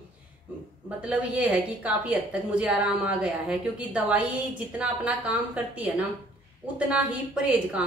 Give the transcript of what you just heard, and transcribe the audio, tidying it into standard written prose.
मतलब ये है कि काफ़ी हद तक मुझे आराम आ गया है, क्योंकि दवाई जितना अपना काम करती है ना उतना ही परहेज काम।